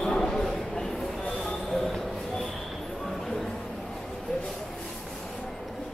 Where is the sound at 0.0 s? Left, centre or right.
Centre.